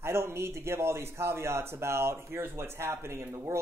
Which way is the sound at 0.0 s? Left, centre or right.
Right.